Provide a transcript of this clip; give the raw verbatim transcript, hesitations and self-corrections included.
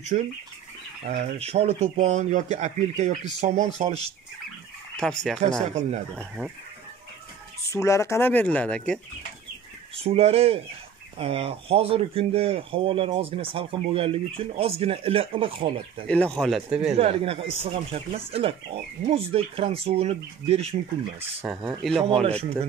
Uchun e, sholi to'pon yoki опилка yoki somon solish tavsiya tavsiya qilinadi. Qilinadi. Suvlari qanaqa beriladi, aka? Suvlari e, hozirgi kunda havolar ozgina salqin bo'lganligi uchun ozgina iliq iliq holatda. Iliq holatda beriladi. Juda Haligi issiq ham shart emas, iliq. Muzdek kran suvini berish mumkin emas. Aha, iliq holatda. Shamollash mumkin.